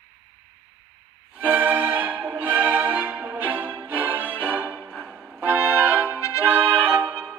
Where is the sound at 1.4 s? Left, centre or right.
Right.